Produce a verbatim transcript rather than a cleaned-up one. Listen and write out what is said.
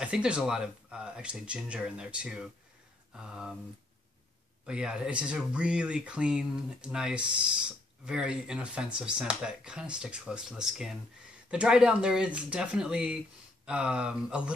I think there's a lot of uh, actually ginger in there too. Um, but yeah, it's just a really clean, nice, very inoffensive scent that kind of sticks close to the skin. The dry down, there is definitely um, a little.